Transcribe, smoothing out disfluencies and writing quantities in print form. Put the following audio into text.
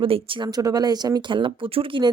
দেখছিলাম। ছোটোবেলায় এসে আমি খেলনা প্রচুর কিনে।